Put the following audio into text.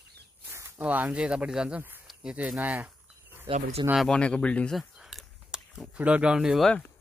अब हामी चाहिँ यतापट्टि जान्छौँ। यो चाहिँ नयाँ, यतापट्टि चाहिँ नयाँ बनेको बिल्डिङ छ। फुटबल ग्राउन्ड यो भयो।